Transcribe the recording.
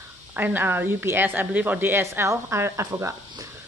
And UPS, I believe, or DSL, I forgot.